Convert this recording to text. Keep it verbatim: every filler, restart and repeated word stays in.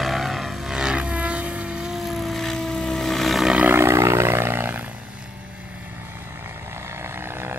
(no speech)